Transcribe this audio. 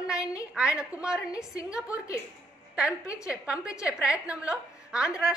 ఆయన్ని, ఆయన కుమారుణ్ణి సింగపూర్కి పంపించే ప్రయత్నంలో ఆంధ్ర.